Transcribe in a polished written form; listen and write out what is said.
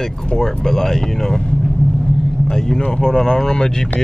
Court, but like, you know, hold on, I don't know my GPS.